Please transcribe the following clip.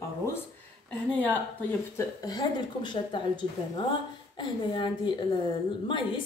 الأرز. هنايا طيبت هذه الكمشه تاع الجبانه. هنايا عندي ال maïs.